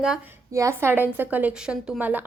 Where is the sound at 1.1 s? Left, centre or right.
Right.